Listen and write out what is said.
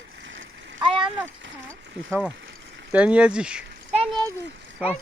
Ayağını tutar. İyi, tamam. Deneyecek. Deneyecek. Tamam.